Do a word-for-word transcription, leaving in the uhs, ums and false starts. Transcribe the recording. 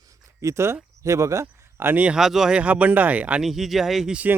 इथं हे बघा, आणि हा जो आहे हा बंडा आहे आणि ही जी आहे ही शेंग.